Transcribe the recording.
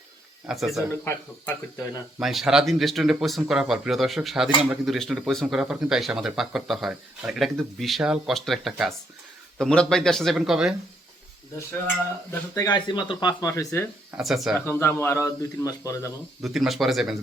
আচ্ছা আচ্ছা। এজন্য পাক পাক করতে হয় না। মানে সারাদিন রেস্টুরেন্টে পরিশ্রম করার পর, প্রিয় দর্শক, সারাদিন আমরা কিন্তু রেস্টুরেন্টে পরিশ্রম করার পর কিন্তু এসে আমাদের পাক করতে হয়। মানে এটা কিন্তু বিশাল কষ্টের একটা কাজ। তো মুরাদ ভাই, দেশে যাবেন কবে? দেশের থেকে আইসি মাত্র 5 মাস হয়েছে। আচ্ছা আচ্ছা। এখন যাবো আরো 2-3 মাস পরে যাবো। 2-3 মাস পরে যাবেন।